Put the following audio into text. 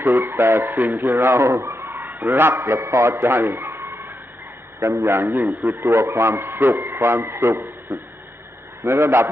สุดแต่สิ่งที่เรา รักและพอใจ กันอย่างยิ่งคือตัวความสุขความสุข ในระดับ